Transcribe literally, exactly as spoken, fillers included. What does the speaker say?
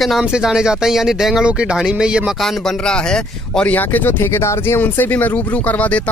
के नाम से जाने जाते हैं, यानी डेंगलों की ढाणी में ये मकान बन रहा है। और यहाँ के जो ठेकेदार जी हैं उनसे भी मैं रूबरू करवा देता।